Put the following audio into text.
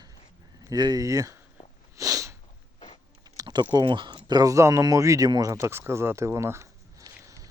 Я її в такому первозданному виді, можна так сказати, вона.